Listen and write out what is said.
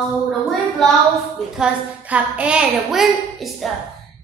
The wind blows because come air. The wind is the